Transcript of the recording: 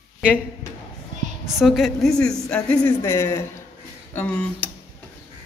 Okay. So this is the.